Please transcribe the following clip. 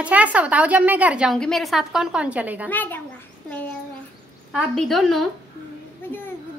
अच्छा ऐसा बताओ, जब मैं घर जाऊंगी मेरे साथ कौन कौन चलेगा? मैं जाऊंगा। मैं जाऊंगा। आप भी दोनों?